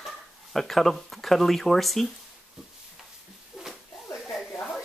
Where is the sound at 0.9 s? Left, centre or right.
Centre.